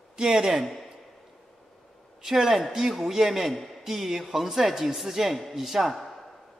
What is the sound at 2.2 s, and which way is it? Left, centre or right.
A man's voice, centre.